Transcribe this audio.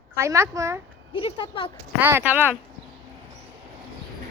Kaymak mı? Drift atmak. He, tamam.